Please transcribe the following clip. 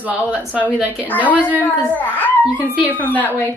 Well. That's why we like it in Noah's room, because you can see it from that way.